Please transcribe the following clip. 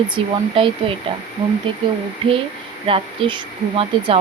জীবনটাই তো এটা, ঘুম থেকে উঠে রাত্রে ঘুমাতে যাওয়া।